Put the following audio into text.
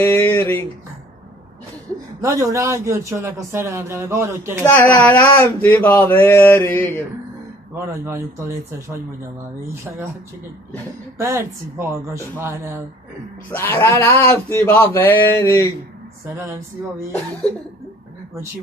Vérig. Nagyon rágörcsölnek a szerelemre, meg arra, hogy keresd. Szerelem szív a vérig. Maradj már nyugton, légy szíves, hagyj mondjam már végig, legalább csak egy percig hallgass már el. Szerelem szív a vérig. Szerelem szív a vérig. Vagy.